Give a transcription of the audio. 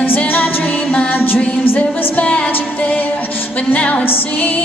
And I dream my dreams. There was magic there, but now it seems.